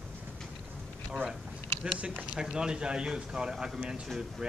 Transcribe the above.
All right, this technology I use called augmented